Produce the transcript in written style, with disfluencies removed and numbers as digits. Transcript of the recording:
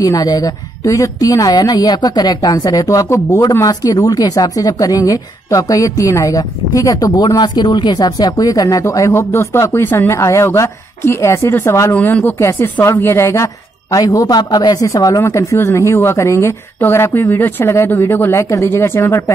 3 आ जाएगा। तो ये जो 3 आया ना, ये आपका करेक्ट आंसर है। तो आपको बोर्ड मास के रूल के हिसाब से जब करेंगे तो आपका ये 3 आएगा, ठीक है। तो बोर्ड मास के रूल के हिसाब से आपको ये करना है। तो I hope दोस्तों आपको ये समझ में आया होगा कि ऐसे जो सवाल होंगे उनको कैसे सॉल्व किया जाएगा। I hope आप अब ऐसे सवालों में कंफ्यूज नहीं हुआ करेंगे। तो अगर आपको ये वीडियो अच्छा लगा है तो वीडियो को लाइक कर दीजिएगा, चैनल पर।